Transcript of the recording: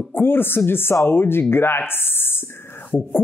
Curso de saúde grátis. O